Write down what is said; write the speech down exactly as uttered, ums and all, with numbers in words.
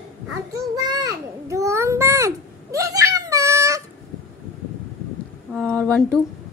October, November, December. और one two.